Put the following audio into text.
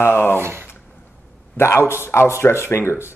The outstretched fingers.